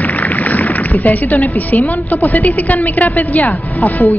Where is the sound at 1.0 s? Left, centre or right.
Left.